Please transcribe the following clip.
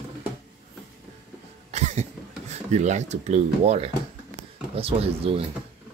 He likes to play with water. That's what he's doing.